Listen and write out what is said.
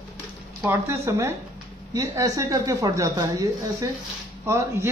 फाड़ते समय ये ऐसे करके फट जाता है, ये ऐसे, और ये।